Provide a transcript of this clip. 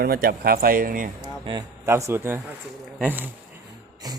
มันมาจับขาไฟตรงนี้ ครับ เออตามสูตรใช่ไหม ตามสูตรเลยครับ